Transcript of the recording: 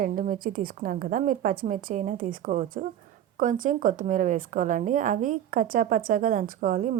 ఎండుమిర్చి తీసుకున్నాను కదా, మీరు పచ్చిమిర్చి అయినా తీసుకోవచ్చు. కొంచెం కొత్తిమీర వేసుకోవాలండి. అవి కచ్చా పచ్చాగా దంచుకోవాలి.